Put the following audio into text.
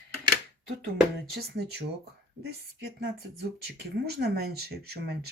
Тут у мене чесничок, десь 15 зубчиків, можна менше, якщо менше.